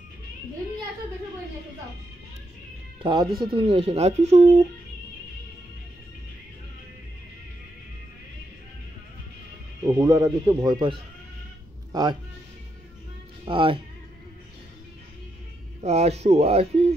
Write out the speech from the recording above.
ডিম নিয়ে আসো, বেশি করে নিয়ে আসো, যাও। ঠা দিছে, তুমি নিয়ে এসে না পিসু। ও হুলারা দেখে ভয় পাচ্ছে। আয় আয়, আসু আসি।